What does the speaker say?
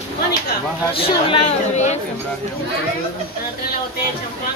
Mónica. Chulada de belleza. Trae la botella de champán.